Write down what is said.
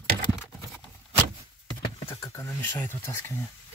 Так как она мешает вытаскиванию.